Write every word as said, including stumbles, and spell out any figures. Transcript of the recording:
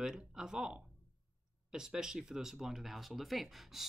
of all, especially for those who belong to the household of faith.